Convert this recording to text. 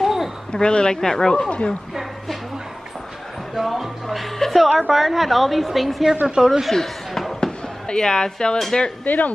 I really like that rope too. So our barn had all these things here for photo shoots. Yeah, Stella, they don't